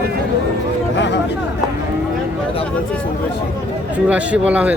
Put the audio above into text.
84 বলা হয়েছে।